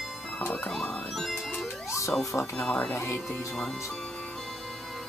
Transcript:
Oh, come on. So fucking hard. I hate these ones.